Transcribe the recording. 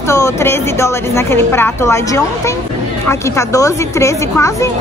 Tô 13 dólares naquele prato lá de ontem. Aqui tá 12, 13 quase.